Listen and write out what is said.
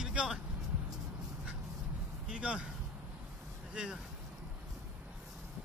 Keep it going. Keep it going.